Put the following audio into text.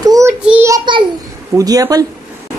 Fuji apple. Fuji apple.